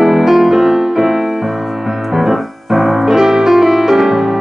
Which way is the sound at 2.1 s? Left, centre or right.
Centre.